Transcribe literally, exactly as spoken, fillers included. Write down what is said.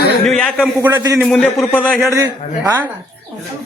ನೀವು ಯಾಕೆ ಕಮ್ಮಿ ಕುಕ್ಕಡತ್ತೀರಿ? ನಿಮ್ಮ ಮುಂದೆ ಪ್ರೂಫ್ ಅದ, ಹೇಳ್ರಿ. ಹಾ.